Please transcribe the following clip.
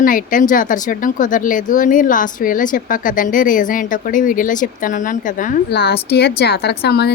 Night time జాతర చూడడం కుదరలేదు అని లాస్ట్ వీడియోలో చెప్పా కదండి. రీజన్ ఏంటో కూడా ఈ వీడియోలో చెప్తానన్నాను కదా. లాస్ట్ ఇయర్ జాతరకు సంబంధించి.